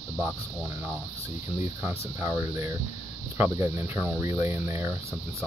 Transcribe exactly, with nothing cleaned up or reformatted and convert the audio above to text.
the box on and off. So you can leave constant power to there. It's probably got an internal relay in there, something